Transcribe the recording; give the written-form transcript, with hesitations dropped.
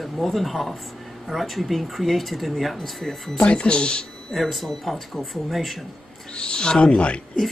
More than half are actually being created in the atmosphere from so-called aerosol particle formation. Sunlight. If